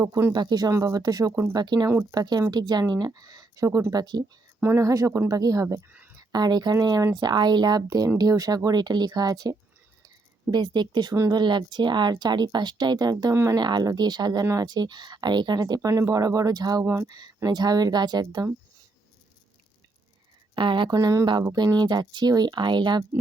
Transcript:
শকুন পাখি সম্ভবত, শকুন পাখি না উট পাখি আমি ঠিক জানি না, শকুন পাখি মনে হয়, শকুন পাখি হবে। আর এখানে মানে I love Dheusagar এটা লেখা আছে। বেশ দেখতে সুন্দর লাগছে। আর চারিপাশটাই তো একদম মানে আলো দিয়ে সাজানো আছে। আর এখানেতে মানে বড় বড় ঝাউবন, মানে ঝাউয়ের গাছ একদম। আর এখন আমি বাবুকে নিয়ে যাচ্ছি ওই I love.